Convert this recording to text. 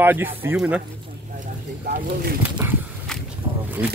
De filme, né?